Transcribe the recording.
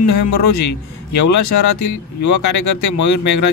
November रोजी येवला शहरातील युवा कार्यकर्ते मयूर मेघराज.